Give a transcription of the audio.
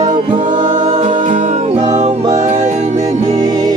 Loumei ni ni.